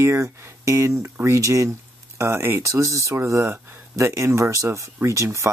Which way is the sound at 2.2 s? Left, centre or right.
Right.